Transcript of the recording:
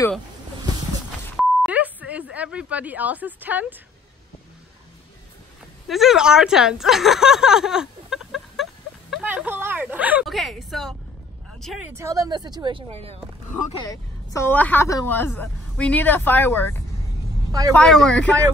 This is everybody else's tent. This is our tent. Okay, so Cherry, tell them the situation right now. Okay, so what happened was we needed a firework. Firework.